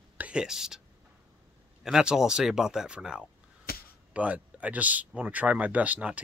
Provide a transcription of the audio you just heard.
Pissed. And that's all I'll say about that for now. But I just want to try my best not to